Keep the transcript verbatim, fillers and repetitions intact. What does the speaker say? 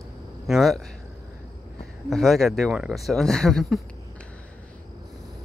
You know what? I feel like I do want to go Seventh Heaven.